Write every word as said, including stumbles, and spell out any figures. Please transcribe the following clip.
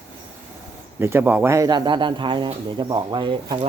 เดี๋ยวจะบอกไว้ให้ด้านด้านด้านท้ายนะ เดี๋ยวจะบอกไว้ข้างล่าง